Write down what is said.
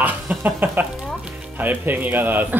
달팽이가 나왔어요.